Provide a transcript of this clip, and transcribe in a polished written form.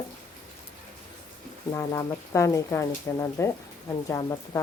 നാലാമത്താണ് ഈ കാണിക്കണത്. അഞ്ചാമത്തതാണ്.